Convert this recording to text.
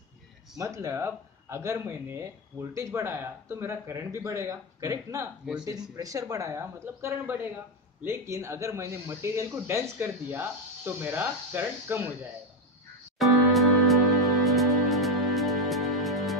मतलब अगर मैंने वोल्टेज बढ़ाया तो मेरा करंट भी बढ़ेगा, करेक्ट ना? वोल्टेज प्रेशर बढ़ाया मतलब करंट बढ़ेगा। लेकिन अगर मैंने मटेरियल को डेंस कर दिया तो मेरा करंट कम हो जाएगा।